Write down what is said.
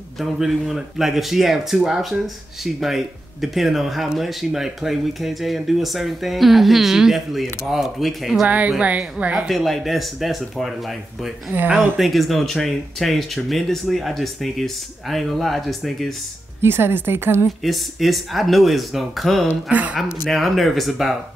Don't really want to, like, if she have two options, she might, depending on how much, she might play with KJ and do a certain thing. I think she definitely involved with KJ. I feel like that's a part of life, but I don't think it's gonna change tremendously. I just think it's, I ain't gonna lie, I just think it's. You said it's they coming? I know it's gonna come. I'm nervous about